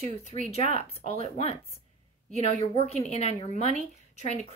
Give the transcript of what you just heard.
2, 3 jobs all at once. You know, you're working in on your money, trying to